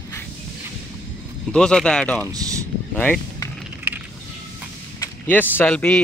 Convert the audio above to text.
Those are the add-ons, right? Yes, I'll be